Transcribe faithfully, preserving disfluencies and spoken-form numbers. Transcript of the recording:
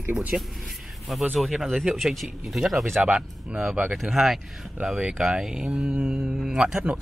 Một chiếc. Và vừa rồi thì em đã giới thiệu cho anh chị thứ nhất là về giá bán, và cái thứ hai là về cái ngoại thất nội.